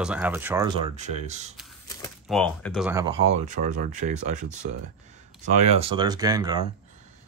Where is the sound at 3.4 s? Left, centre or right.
Right.